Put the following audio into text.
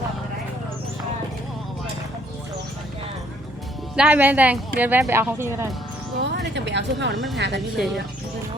ได้ไหมแดงเดี๋ยวแวะไปเอาของพี่ก็ได้ โอ้ได้จะไปเอาสู้เฮาแล้วมันหากันอยู่เลยอะ